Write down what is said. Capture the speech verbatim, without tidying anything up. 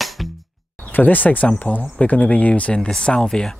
For this example, we're going to be using the salvia.